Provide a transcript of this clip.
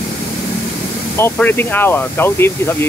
Operating hour 9點至12。